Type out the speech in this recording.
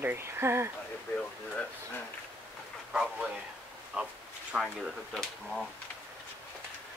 You'll be able to do that soon. Probably I'll try and get it hooked up tomorrow.